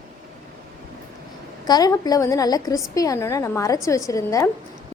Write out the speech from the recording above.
கருவேப்பிலை வந்து நல்லா கிறிஸ்பி ஆனோன்னா நம்ம அரைச்சி வச்சுருந்த